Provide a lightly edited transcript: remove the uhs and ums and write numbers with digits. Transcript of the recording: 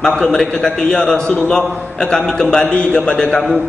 Maka mereka kata, ya Rasulullah, kami kembali kepada kamu.